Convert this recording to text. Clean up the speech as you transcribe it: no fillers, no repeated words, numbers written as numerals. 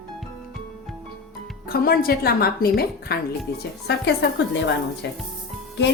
ખમણ જેટલા માપની મેં ખાંડ લીધી છે, સરખે સરખું જ લેવાનું છે. કેરી.